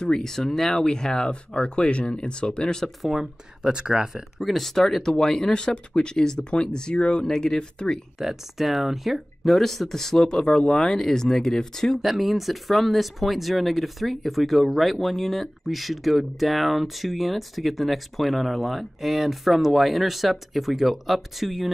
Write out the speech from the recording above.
3. So now we have our equation in slope-intercept form. Let's graph it. We're going to start at the y-intercept, which is the point 0, negative 3. That's down here. Notice that the slope of our line is negative 2. That means that from this point 0, negative 3, if we go right 1 unit, we should go down 2 units to get the next point on our line. And from the y-intercept, if we go up 2 units,